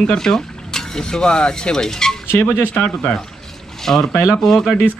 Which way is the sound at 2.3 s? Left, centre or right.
Left.